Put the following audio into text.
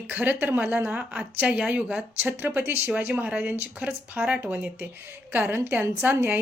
खरं तर मला ना आजच्या या युगात छत्रपती शिवाजी महाराजांची खरंच फार आठवण येते, कारण त्यांचा न्याय.